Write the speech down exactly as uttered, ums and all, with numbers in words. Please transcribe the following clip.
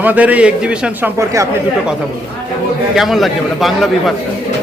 আমাদের এই এক্সিবিশন সম্পর্কে আপনি দুটো কথা বলুন, কেমন লাগছে বলে বাংলা বিভাগটা?